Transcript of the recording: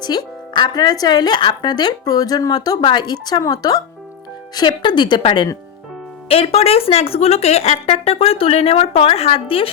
আপনারা চাইলে আপনাদের প্রয়োজন মতো বা ইচ্ছা মতো শেপটা দিতে পারেন। এরপরে এই স্ন্যাক্সগুলোকে একটা একটা করে তুলে নেওয়ার পর হাত দিয়ে।